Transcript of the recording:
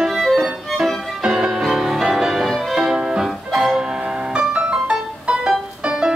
(no speech)